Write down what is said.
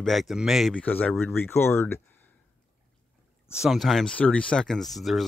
Back to May, because I would record sometimes 30 seconds. There's